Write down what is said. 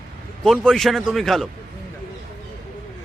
কোন পজিশনে তুমি খেলো?